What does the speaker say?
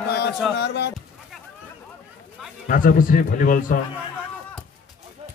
भएको छ। माछापुच्छ्रे भलिबल सङ्घ।